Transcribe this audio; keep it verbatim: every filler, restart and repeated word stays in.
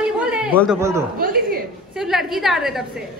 बोल दे, बोल दो बोल दो बोल दीजिए। सिर्फ लड़की ताड़ रहे तब से।